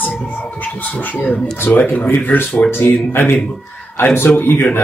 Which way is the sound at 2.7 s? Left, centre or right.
Left.